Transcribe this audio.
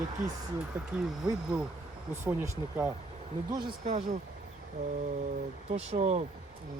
Якийсь такий вид був у соняшника, не дуже скажу. То, що